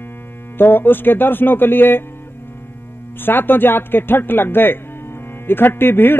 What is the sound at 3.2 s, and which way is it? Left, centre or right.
Speech, left.